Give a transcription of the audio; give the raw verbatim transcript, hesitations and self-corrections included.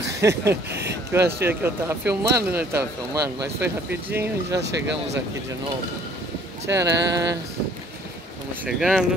Que eu achei que eu tava filmando, não estava filmando, mas foi rapidinho e já chegamos aqui de novo. Tcharam! Vamos chegando.